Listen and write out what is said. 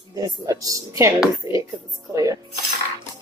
This much. You can't really see it because it's clear.